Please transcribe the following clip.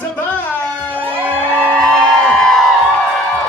Sabay!